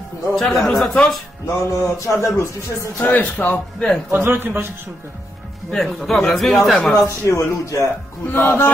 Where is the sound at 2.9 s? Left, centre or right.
Left.